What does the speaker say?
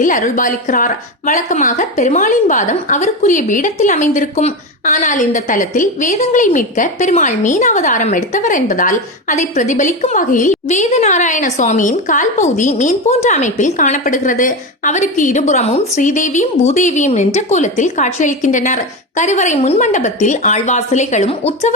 அருள்பாலிக்கிறார். வழக்கமாக பெருமாளின் பாதம் அவருக்குரிய பீடத்தில் அமைந்திருக்கும். ஆனால் இந்த தலத்தில் வேதங்களை மீட்க பெருமாள் மீன் அவதாரம் எடுத்தவர் என்பதால் அதை பிரதிபலிக்கும் வகையில் வேதநாராயண சுவாமியின் கால் பகுதி மீன் போன்ற அமைப்பில் காணப்படுகிறது. அவருக்கு இருபுறமும் ஸ்ரீதேவியும் பூதேவியும் நின்ற கோலத்தில் காட்சியளிக்கின்றனர். கருவறை முன் மண்டபத்தில் ஆழ்வார் சிலைகளும் உற்சவ